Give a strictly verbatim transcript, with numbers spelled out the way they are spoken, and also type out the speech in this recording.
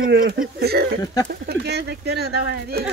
Qué decepción andaba de.